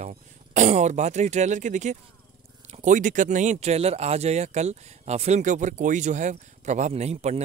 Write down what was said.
हूँ। और बात रही ट्रेलर की, देखिए कोई दिक्कत नहीं, ट्रेलर आज या कल फिल्म के ऊपर कोई जो है प्रभाव नहीं पड़ने।